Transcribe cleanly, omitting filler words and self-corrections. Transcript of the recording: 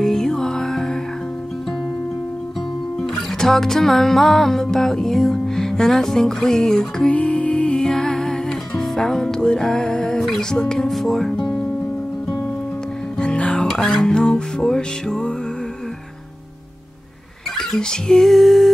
You are. I talked to my mom about you, and I think we agree. I found what I was looking for, and now I know for sure. 'Cause you.